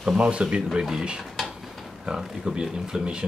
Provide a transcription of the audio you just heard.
The mouth's a bit reddish. It could be an inflammation.